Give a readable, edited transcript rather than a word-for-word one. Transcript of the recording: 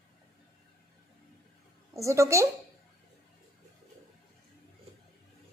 Is it okay?